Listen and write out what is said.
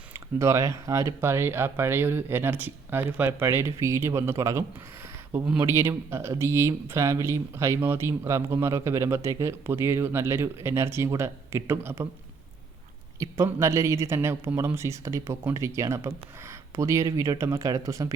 എന്താ പറയുക, ആ ഒരു പഴയൊരു എനർജി, ആ ഒരു പഴയൊരു ഫീല് വന്ന് തുടങ്ങും. മുടിയനും ദിയയും ഫാമിലിയും ഹൈമവതിയും രാംകുമാറും ഒക്കെ വരുമ്പോഴത്തേക്ക് പുതിയൊരു നല്ലൊരു എനർജിയും കൂടെ കിട്ടും. അപ്പം ഇപ്പം നല്ല രീതിയിൽ തന്നെ ഉപ്പും മുളകും സീസൺ 3 പോയിക്കൊണ്ടിരിക്കുകയാണ്. അപ്പം പുതിയൊരു വീഡിയോ ആയിട്ട് നമുക്ക് അടുത്ത ദിവസം.